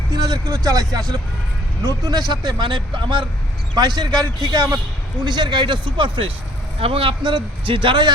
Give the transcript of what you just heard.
3000 kilo চালাইছি। আসলে নতুনের সাথে মানে আমার 22-এর গাড়ি থেকে আমার 19-এর গাড়িটা সুপার ফ্রেশ। এবং আপনারা যে যারাই